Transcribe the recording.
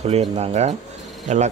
சொல்லியிருந்தாங்க. எல்லா.